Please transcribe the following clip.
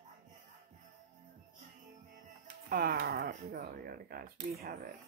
Alright, we got it, guys. We have it.